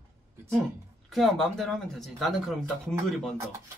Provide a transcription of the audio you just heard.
그치. 응. 그냥 마음대로 하면 되지. 나는 그럼 일단 곰돌이 먼저.